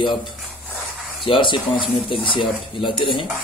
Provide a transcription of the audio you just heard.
आप 4 से 5 मिनट तक इसे आप हिलाते रहें।